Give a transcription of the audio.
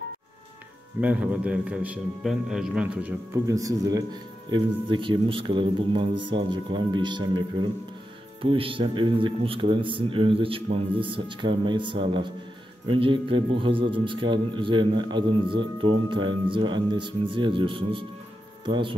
Merhaba değerli kardeşlerim, ben Ercüment Hoca. Bugün sizlere evinizdeki muskaları bulmanızı sağlayacak olan bir işlem yapıyorum. Bu işlem evinizdeki muskaların sizin önünüze çıkarmayı sağlar. Öncelikle bu hazırladığımız kağıdın üzerine adınızı, doğum tarihinizi ve anne isminizi yazıyorsunuz. Daha sonra